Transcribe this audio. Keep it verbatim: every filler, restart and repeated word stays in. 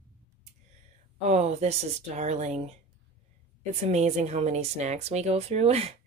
Oh, this is darling. It's amazing how many snacks we go through.